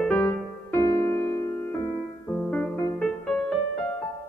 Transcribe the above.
(no speech)